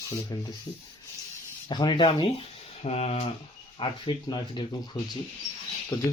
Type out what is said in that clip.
খুলে ফেলতেছি। এখন এটা আমি 8 ফিট 9 ফিট এরকম খুলছি। তো যদি